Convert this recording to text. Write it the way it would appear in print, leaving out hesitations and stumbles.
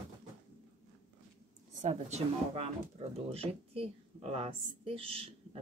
Sada ćemo ovamo produžiti lastiš.